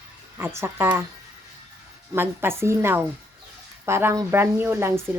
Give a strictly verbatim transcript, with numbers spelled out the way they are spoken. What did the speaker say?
At saka magpasinaw. Parang brand new lang sila.